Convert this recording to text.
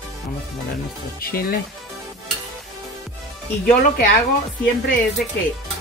Vamos a poner nuestro chile. Y yo lo que hago siempre es de que